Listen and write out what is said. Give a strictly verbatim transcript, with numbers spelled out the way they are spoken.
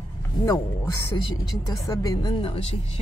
Nossa, gente, não tô sabendo não, gente.